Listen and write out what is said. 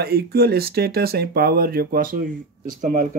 Equal status ۽ power جيڪو آهي سو استعمال.